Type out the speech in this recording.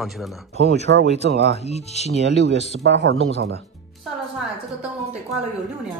上去的呢？朋友圈为证啊，17年6月18号弄上的。算了算，这个灯笼得挂了有6年。